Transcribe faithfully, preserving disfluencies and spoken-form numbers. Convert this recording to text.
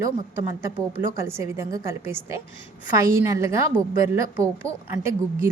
మొత్తం అంతా పోపులో కలిసే విధంగా కలిపేస్తే ఫైనల్గా బొబ్బర్ల పోపు అంటే గుగ్గిళ్ళు.